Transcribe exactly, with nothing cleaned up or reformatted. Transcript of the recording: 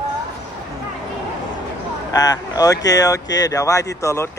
อ่ะโอเคโอเค เดี๋ยวไหว้ที่ตัวรถ